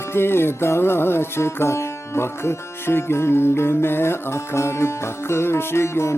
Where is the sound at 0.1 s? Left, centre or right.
Left.